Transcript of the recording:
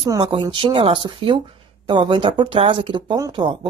Uma correntinha, laço o fio. Então, ó, vou entrar por trás aqui do ponto, ó, vou